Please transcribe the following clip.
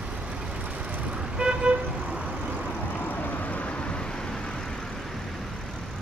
(no speech)